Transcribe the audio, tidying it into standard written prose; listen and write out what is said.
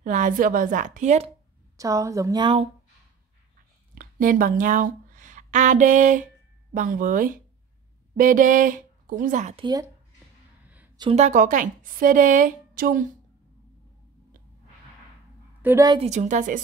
Là dựa vào giả thiết cho giống nhau nên bằng nhau. AD bằng với BD cũng giả thiết. Chúng ta có cạnh CD chung. Từ đây thì chúng ta sẽ